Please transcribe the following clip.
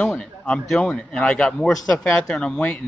Doing it. I'm doing it. And I got more stuff out there, and I'm waiting.